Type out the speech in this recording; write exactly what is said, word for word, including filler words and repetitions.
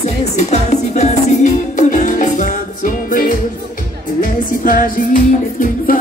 C'est pas si facile, ne la laisse pas tomber. Elle est si fragile, être une femme.